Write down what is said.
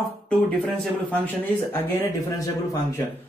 Two differentiable function is again a differentiable function.